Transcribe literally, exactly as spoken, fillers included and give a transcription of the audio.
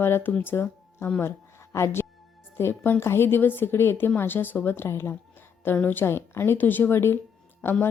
तुमचं? अमर, आजी असते, पण काही दिवस इकडे येते माझ्यासोबत राहायला. तनुची आई, आणि तुझे वडील? अमर.